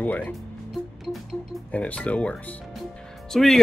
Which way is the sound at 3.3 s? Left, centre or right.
Centre.